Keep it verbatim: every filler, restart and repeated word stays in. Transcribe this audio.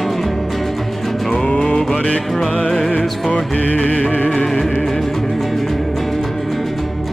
Nobody cries for him.